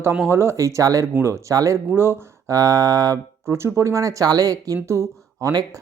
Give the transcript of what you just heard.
হলো এই চালের গুঁড়ো। চালের গুঁড়ো প্রচুর পরিমাণে চালে কিন্তু অনেক।